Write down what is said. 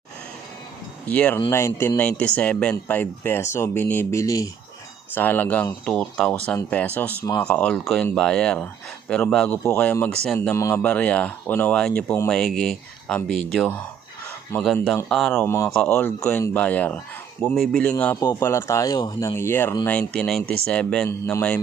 Year 1997, 5 peso binibili sa halagang 2,000 pesos, mga ka-old coin buyer. Pero bago po kayo mag-send ng mga barya, unawain niyo pong maigi ang video. Magandang araw, mga ka-old coin buyer. Bumibili nga po pala tayo ng year 1997 na may